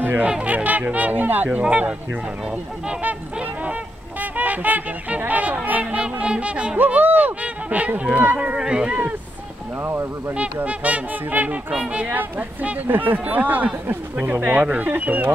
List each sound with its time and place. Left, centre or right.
0.0 s speech: right
0.3 s speech: right
1.6 s speech: right
4.2 s speech: right
6.9 s speech: right
7.4 s honk: right
8.0 s speech: right
8.5 s speech: centre
9.8 s speech: right
10.3 s speech: right
12.2 s speech: right